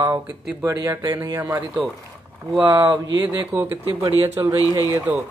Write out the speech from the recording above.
वाह कितनी बढ़िया ट्रेन है हमारी तो। वाह ये देखो कितनी बढ़िया चल रही है ये तो।